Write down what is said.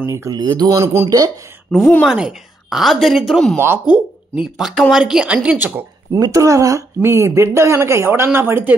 నీకు లేదు అనుకుంటే నువ్వు మానే. ఆ దరిద్రం మాకు నీ పక్క వారికి అంటించకు. మిత్రులారా, మీ బిడ్డ వెనక ఎవడన్నా పడితే.